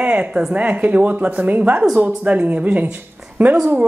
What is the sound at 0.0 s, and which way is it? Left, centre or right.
A woman's voice, centre.